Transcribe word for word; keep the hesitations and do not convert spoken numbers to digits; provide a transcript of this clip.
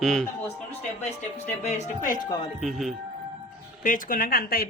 మొత్తం పోసుకుంటూ step by step step by step పేర్చుకోవాలి. పేర్చుకున్నాక అంతా.